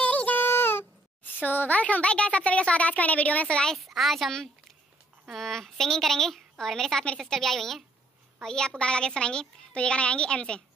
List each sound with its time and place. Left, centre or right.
0.0 s a sound: left
3.7 s speech: centre
5.3 s a woman's voice: centre; by 10.6 s left